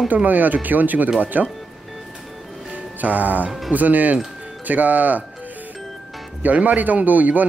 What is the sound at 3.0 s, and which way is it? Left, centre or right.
A man's voice, right.